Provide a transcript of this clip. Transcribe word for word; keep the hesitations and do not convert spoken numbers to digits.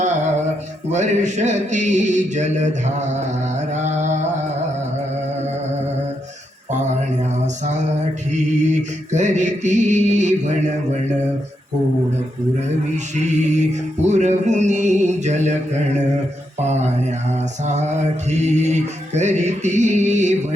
वर्षती जलधारा. पाण्यासाठी करीती वणवण, कोण पुरविशी पुरवुनी जलकण. पाण्यासाठी करीती.